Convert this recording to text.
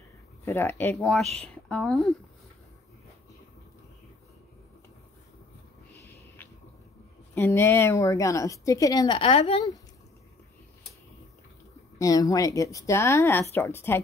Put our egg wash on. And then we're going to stick it in the oven. And when it gets done, I start to take